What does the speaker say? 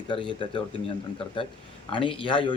अधिकारी हे त्याच्यावरती नियंत्रण करतायत आणि ह्या.